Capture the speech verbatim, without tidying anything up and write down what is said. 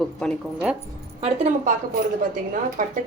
Book பண்ணிக்கோங்க. அடுத்து நம்ம பார்க்க போகிறது பார்த்தீங்கன்னா பட்டு.